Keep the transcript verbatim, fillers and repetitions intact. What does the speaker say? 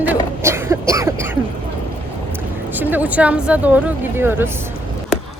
Şimdi uçağımıza doğru gidiyoruz.